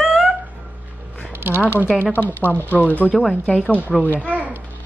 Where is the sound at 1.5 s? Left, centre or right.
Left.